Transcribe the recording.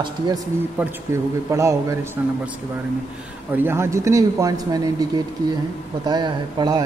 Years भी पढ़ चुके होंगे, पढ़ा होगा रेशनल नंबर्स के बारे में। और यहाँ जितने भी पॉइंट्स मैंने इंडिकेट किए हैं, बताया है, पढ़ा।